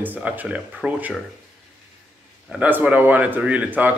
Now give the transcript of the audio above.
To actually approach her. And that's what I wanted to really talk